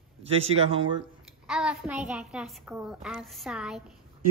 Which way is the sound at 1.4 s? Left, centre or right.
Centre.